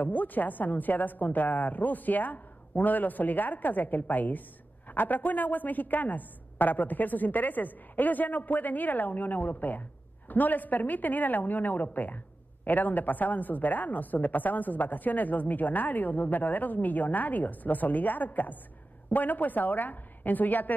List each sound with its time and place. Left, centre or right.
0.0 s a woman's voice: left